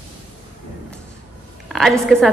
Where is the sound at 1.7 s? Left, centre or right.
Centre.